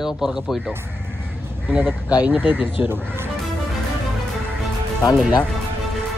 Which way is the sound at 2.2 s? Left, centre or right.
Right.